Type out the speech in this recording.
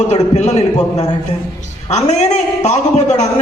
పిల్లలు వెళ్ళిపోతున్నారంటే, అన్నయ్యని తాగుపోతాడు. అన్నయ్య.